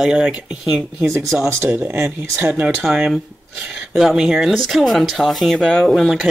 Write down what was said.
Like he's exhausted and he's had no time without me here. And this is kind of what I'm talking about when like